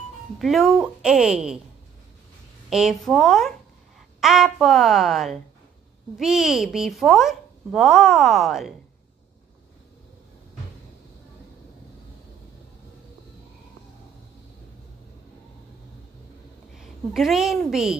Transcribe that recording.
Blue A. A for apple. B, B for ball. Green B.